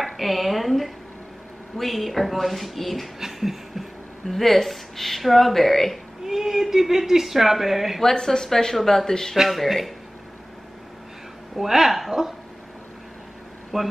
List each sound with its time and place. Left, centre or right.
0.0 s a sound: centre
1.8 s speech: centre
3.2 s a sound: centre
4.3 s speech: centre
6.2 s speech: centre
8.0 s speech: centre
11.5 s speech: centre
13.7 s speech: centre